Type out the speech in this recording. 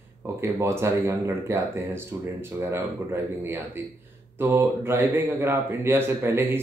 Okay, बहुत सारे young लड़के आते हैं, स्टूडेंट्स वगैरह, उनको ड्राइविंग नहीं आती। तो ड्राइविंग अगर आप इंडिया से पहले ही